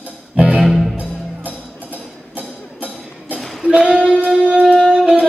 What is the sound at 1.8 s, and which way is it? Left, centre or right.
Music, right.